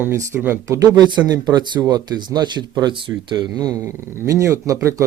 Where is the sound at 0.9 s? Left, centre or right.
Right.